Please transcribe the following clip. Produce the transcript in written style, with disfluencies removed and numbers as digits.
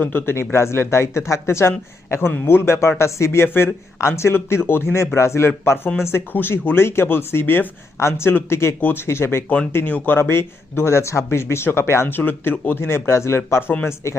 তিনি ব্রাজিলের দায়িত্বে থাকতে চান। এখন মূল ব্যাপারটা সিবিএফ এর। আনচেলত্তির অধীনে ব্রাজিলের পারফরমেন্সে খুশি হলেই কেবল সিবিএফ আনচেলত্তিকে কোচ হিসেবে কন্টিনিউ করাবে। 2026 বিশ্বকাপে আনচেলত্তির অধীনে ব্রাজিলের পারফরমেন্স এখানে।